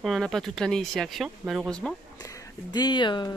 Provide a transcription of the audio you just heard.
On n'en a pas toute l'année ici à Action, malheureusement. Des